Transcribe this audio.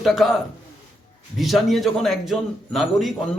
কার? Visa নিয়ে যখন একজন নাগরিক অন্য